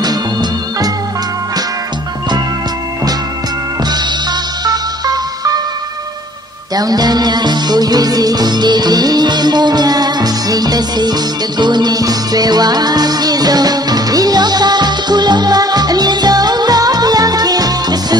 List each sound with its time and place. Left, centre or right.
0.0 s music: right
4.6 s music: right
6.7 s music: right